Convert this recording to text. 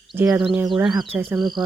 জিরা ধনিয়া গুঁড়া, হাফ চা চামচ।